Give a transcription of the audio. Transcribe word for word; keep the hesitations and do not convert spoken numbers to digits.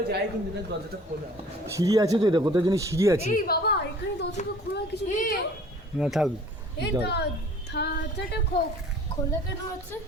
সিঁড়ি আছে তো, এটা কোথায় জানি সিঁড়ি আছে। এই বাবা, এখানে দরজাটা খোলা কিছু নেই তো? না থাক। এই দরজাটা খোলা কেন হচ্ছে?